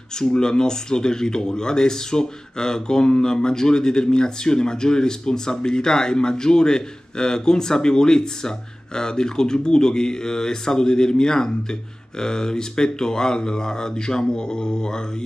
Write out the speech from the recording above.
Sul nostro territorio. Adesso con maggiore determinazione, maggiore responsabilità e maggiore consapevolezza del contributo che è stato determinante rispetto alla, diciamo,